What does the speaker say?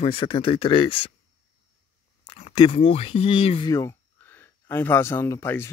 Em 73, teve um horrível a invasão do país.